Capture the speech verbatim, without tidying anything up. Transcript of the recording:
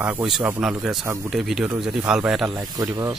কৰিছোঁ আপোনালোকে চাওক গোটেই ভিডিঅ'টো, যদি ভাল পায় এটা লাইক কৰি দিব।